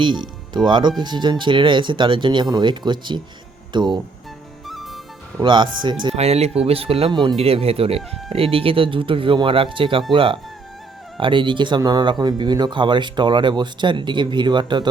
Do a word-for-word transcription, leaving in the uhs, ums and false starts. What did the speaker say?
তো আরও কিছুজন ছেলেরা এসে তাদের জন্য এখন ওয়েট করছি, তো ওরা আসছে। ফাইনালি প্রবেশ করলাম মন্দিরের ভেতরে। আর এদিকে তো জুতো জমা রাখছে কাকুরা, আর এদিকে সব নানা রকমের বিভিন্ন খাবারের স্টলারে বসছে, আর এদিকে ভিড়ভাট্টা তো।